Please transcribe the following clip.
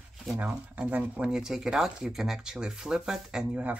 you know, and then when you take it out, you can actually flip it and you have